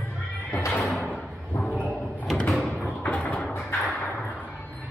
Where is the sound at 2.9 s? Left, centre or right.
Left.